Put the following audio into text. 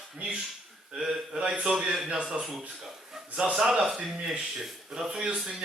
Niż rajcowie miasta Słupska. Zasada w tym mieście, pracuję z tym.